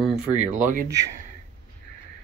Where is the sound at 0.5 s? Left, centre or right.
Right.